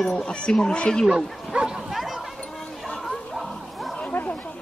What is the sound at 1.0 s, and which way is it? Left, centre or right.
Speech, centre.